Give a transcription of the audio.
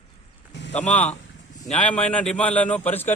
తమ న్యాయమైన డిమాండ్లను పరిష్కరించాలి.